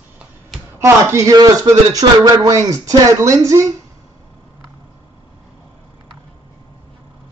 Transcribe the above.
Hockey Heroes for the Detroit Red Wings, Ted Lindsay.